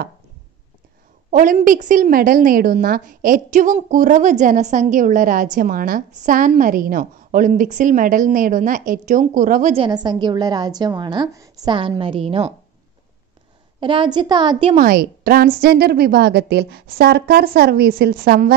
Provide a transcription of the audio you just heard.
ഒളിമ്പിക്സിൽ മെഡൽ നേടുന്ന ഏറ്റവും കുറവ് ജനസംഖ്യയുള്ള രാജ്യമാണ് സാൻ മരീനോ. ഒളിമ്പിക്സിൽ മെഡൽ നേടുന്ന ഏറ്റവും കുറവ് ജനസംഖ്യയുള്ള രാജ്യമാണ് സാൻ മരീനോ. രാജ്യത്ത് ആദ്യമായി ട്രാൻസ്ജെൻഡർ വിഭാഗത്തിൽ സർക്കാർ സർവീസിൽ സംവരണം.